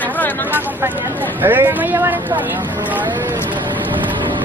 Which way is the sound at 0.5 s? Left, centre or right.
Right.